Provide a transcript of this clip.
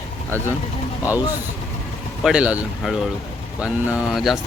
अजून पाऊस पडेल अजून हळूहळू, पण जास्त.